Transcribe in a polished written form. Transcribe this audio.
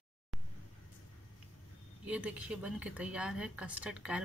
ये देखिए बन के तैयार है कस्टर्ड।